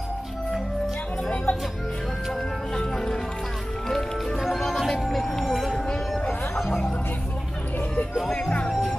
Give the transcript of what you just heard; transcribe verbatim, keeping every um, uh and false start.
Tignan mo ba, may, may pumulot. May...